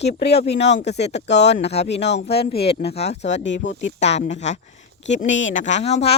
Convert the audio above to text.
คลิปเรียวพี่น้องเกษตรกรนะคะ พี่น้องแฟนเพจนะคะ สวัสดีผู้ติดตามนะคะ คลิปนี้นะคะเฮาพา